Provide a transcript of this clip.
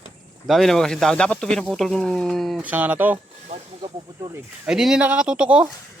Dami naman kasi dami. Dapat to pinuputol ng sanga na to. Bakit mo ka puputulin? Ay, di nakakatutok oh.